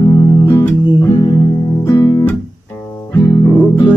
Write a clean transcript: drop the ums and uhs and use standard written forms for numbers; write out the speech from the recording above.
ऊपर।